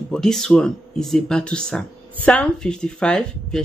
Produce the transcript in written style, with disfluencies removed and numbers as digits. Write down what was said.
But this one is a battle psalm. Psalm 55 verse.